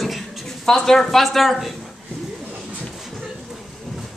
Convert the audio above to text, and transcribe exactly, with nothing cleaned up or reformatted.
Faster, faster.